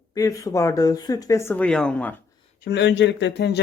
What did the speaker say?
1 su bardağı süt ve sıvı yağım var. Şimdi öncelikle